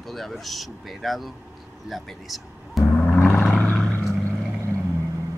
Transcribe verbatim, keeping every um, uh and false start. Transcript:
De haber superado la pereza.